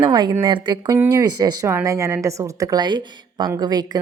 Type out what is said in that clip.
ഇന്ന് വൈകുന്നേരത്തെ കുഞ്ഞു വിശേഷമാണ് ഞാൻ എന്റെ സുഹൃത്തുക്കളായി പങ്കുവയ്ക്കുന്നത്.